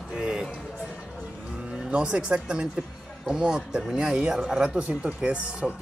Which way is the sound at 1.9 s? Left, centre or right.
Centre.